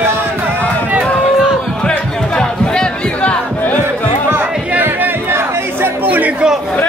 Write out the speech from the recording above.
¿Qué dice el público?